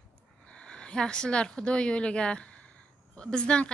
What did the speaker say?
Yaxshilar Xudo yo'liga bizdan.